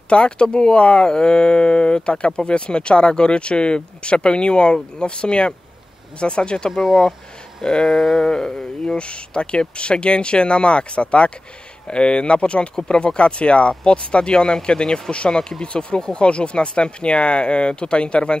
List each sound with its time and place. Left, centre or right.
0.1 s speech: left
1.1 s speech: left
6.7 s speech: centre
7.8 s a sound: centre
8.3 s a sound: left
8.9 s speech: left